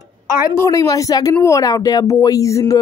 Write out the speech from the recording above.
I'm putting my second word out there, boys and girls.